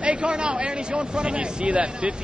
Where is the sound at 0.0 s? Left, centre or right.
Right.